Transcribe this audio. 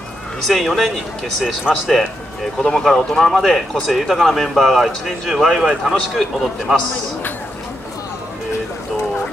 2004年に結成しまして、子供から大人まで個性豊かなメンバーが一年中ワイワイ楽しく踊ってます。